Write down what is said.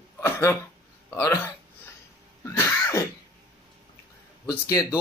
और उसके दो।